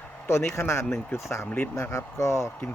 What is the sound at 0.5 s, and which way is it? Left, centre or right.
Speech, left.